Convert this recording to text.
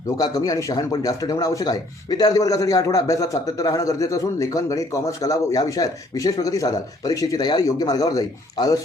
धोका कमी आणि शहाणपण जास्त ठेवणं आवश्यक आहे. विद्यार्थी वर्गासाठी हा आठवडा अभ्यासात सातत्य राहणं गरजेचं असून लेखन, गणित, कॉमर्स, कला या विषयात विशेष प्रगती साधाल. परीक्षेची तयारी योग्य मार्गावर जाईल. आळस.